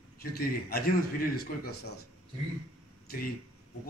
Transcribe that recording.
Четыре. Один отпилили, сколько осталось? Три. Три.